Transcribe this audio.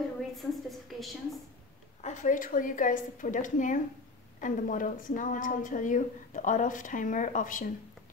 Read some specifications. I've already told you guys the product name and the model, so now I'll tell you the auto timer option.